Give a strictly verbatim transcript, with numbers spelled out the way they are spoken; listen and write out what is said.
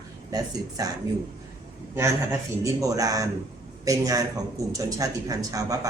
และสืบสานอยู่ งานหัตถศิลป์ดิ้นโบราณ เป็นงานของกลุ่มชนชาติพันธุ์ชาวบ้า